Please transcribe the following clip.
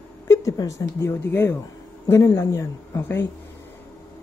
50% DOT kayo. Ganun lang yan. Okay?